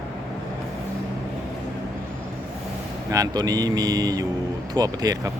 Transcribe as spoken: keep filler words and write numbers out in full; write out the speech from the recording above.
งานตัวนี้มีอยู่ทั่วประเทศครับ